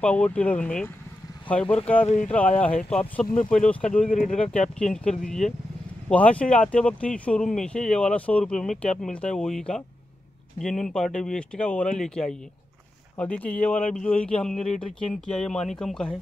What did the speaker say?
Power tiller में fibre का radiator आया है तो आप सब में पहले उसका जो है रेडिएटर का कैप चेंज कर दीजिए। वहाँ से आते वक्त ही शोरूम में से ये वाला 100 रुपये में कैप मिलता है, वही का जेन्युइन पार्ट है VST का, वो वाला लेके आइए। और देखिए ये वाला भी जो है कि हमने रेडिएटर चेंज किया, ये मानिकम का है।